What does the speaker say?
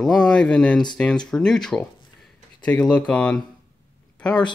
Live, and N stands for neutral. If you take a look on power